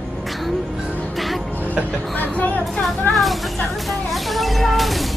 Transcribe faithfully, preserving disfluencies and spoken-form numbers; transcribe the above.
Come back. Saya, saya, tolong. Besar saya, tolong, tolong.